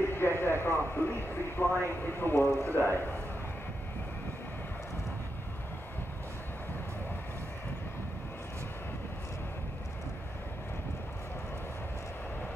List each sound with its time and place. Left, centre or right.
0.0 s speech: left